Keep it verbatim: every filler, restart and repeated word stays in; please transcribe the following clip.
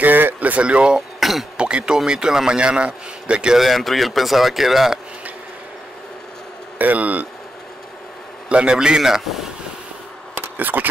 Que le salió poquito humito en la mañana de aquí adentro y él pensaba que era el, la neblina. Escuchó.